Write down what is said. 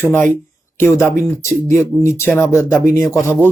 নাই, কেউ দাবি নিচ্ছে না, দাবি নিয়ে কথা বলছে।